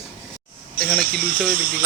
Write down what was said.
এখানে কিলো হিসেবে বিক্রি।